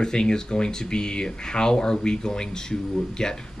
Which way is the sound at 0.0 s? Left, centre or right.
Centre.